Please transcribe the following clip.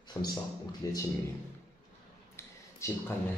35 مليون. تيبقى لنا.